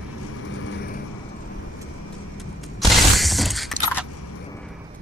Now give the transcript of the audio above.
(no speech)